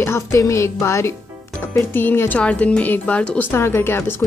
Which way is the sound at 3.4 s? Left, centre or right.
Left.